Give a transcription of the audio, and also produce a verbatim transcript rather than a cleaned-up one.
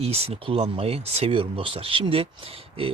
İyisini kullanmayı seviyorum dostlar. Şimdi e,